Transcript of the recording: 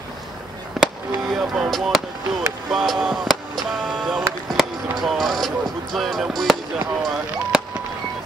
We ever wanna do is ball. That was the easy part. We playing that Weezy hard.